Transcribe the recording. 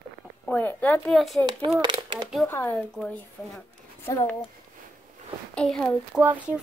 Wait, that be I said I do have a gloves for now. So I have gloves.